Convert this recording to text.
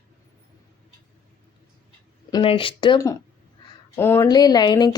Next only lining.